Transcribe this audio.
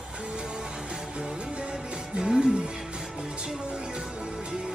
うん。